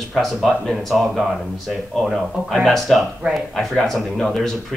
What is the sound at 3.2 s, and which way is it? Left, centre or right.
Speech, right.